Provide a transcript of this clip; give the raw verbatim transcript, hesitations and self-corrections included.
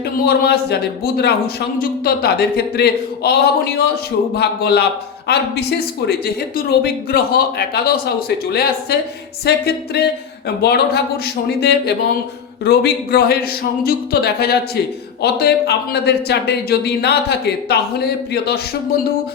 September মাস যাদের বুধ রাহু সংযুক্ত, তাদের ক্ষেত্রে অভাবনীয় সৌভাগ্য লাভ। আর বিশেষ করে যেহেতু রবি গ্রহ একাদশ হাউসে চলে আসছে, সেক্ষেত্রে বড় ঠাকুর শনিদেব এবং রবি গ্রহের সংযুক্ত দেখা যাচ্ছে। অতএব আপনাদের চার্টে যদি না থাকে, তাহলে প্রিয় দর্শক বন্ধু।